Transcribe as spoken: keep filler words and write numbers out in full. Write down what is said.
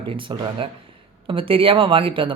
அப்படின்னு சொல்கிறாங்க. நம்ம தெரியாமல் வாங்கிட்டு வந்தோம்.